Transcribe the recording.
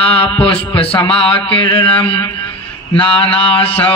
पुष्प समाकीर्णं नाना।